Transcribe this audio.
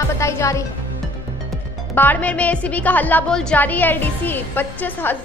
बताई जा रही है। बाड़मेर में एसीबी का हल्ला बोल जारी। एलडीसी 25